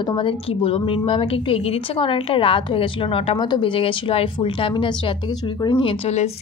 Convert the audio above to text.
তোমাদের কি বলবো, মৃন্ময় আমাকে একটু এগিয়ে দিচ্ছে, কারণ অনেকটা রাত হয়ে গেছিলো, 9টা মতো বেজে গেছিলো। আর এই ফুলটা আমি না শ্রেয়ার থেকে চুরি করে নিয়ে চলে এসেছি।